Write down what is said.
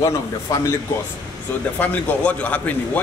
One of the family gods. So the family god, what will happen is when